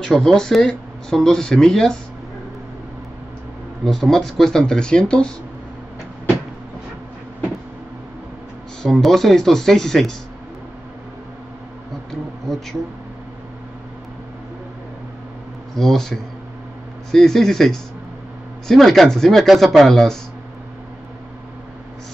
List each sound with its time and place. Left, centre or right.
0.0 s speech: centre
3.8 s speech: centre
8.8 s speech: centre
15.7 s speech: centre